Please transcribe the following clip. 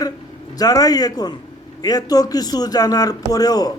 যারাই এখন এত কিছু জানার পরেও।